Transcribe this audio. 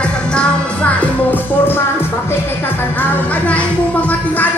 Tanaw sa imong porma, bati kay katanaw. Kana imong mga tirada.